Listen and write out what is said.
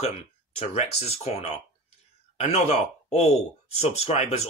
Welcome to Rex's Corner. Another all subscribers.